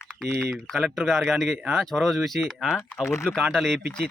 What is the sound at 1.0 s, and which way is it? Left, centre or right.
Speech, centre.